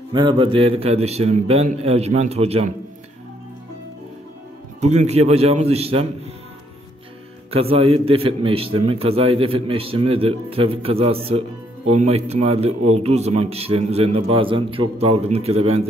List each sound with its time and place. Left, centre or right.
0.1 s a man's voice: centre
4.7 s a man's voice: right
7.5 s a man's voice: right